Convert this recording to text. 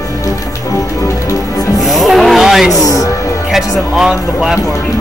Nice! Catches him on the platform.